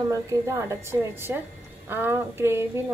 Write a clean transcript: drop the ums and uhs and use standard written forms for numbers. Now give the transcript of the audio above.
നമ്മൾക്കിത് അടച്ച് വെച്ച് ആ ഗ്രേവി.